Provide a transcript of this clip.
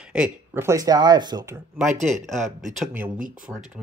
Hey, replace that IF filter. I did. It took me a week for it to